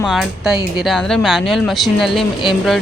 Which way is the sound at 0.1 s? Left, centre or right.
Centre.